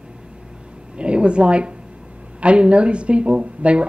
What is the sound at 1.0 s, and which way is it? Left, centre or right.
A woman's voice, right.